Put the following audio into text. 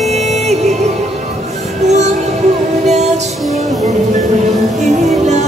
忘不了秋意。